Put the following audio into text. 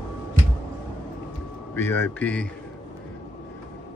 VIP.